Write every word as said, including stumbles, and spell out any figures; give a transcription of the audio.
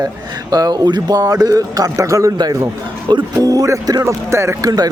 ഒരുപാട് കടകളുണ്ടായിരുന്നു. ഒരു പൂരത്തിനുള്ള തിരക്കുണ്ടായിരുന്നു.